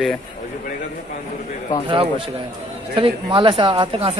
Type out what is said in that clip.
और ये पड़ेगा तुम्हें 500 रुपये का। खराब हो चुका है। सर ये माल ऐसा आता कहाँ से?